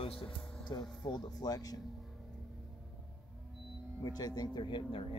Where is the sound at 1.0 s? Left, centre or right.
Left.